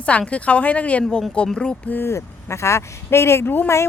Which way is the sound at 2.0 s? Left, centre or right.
Left.